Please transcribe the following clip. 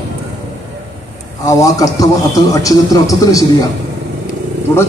ആ വാക്ക് അക്ഷരത്തിലും അർത്ഥത്തിലും ശരിയാണ്. തുട.